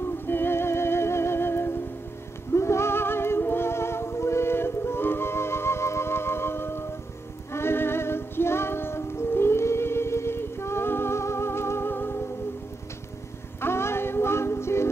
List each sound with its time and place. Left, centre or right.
0.3 s music: left
13.6 s music: left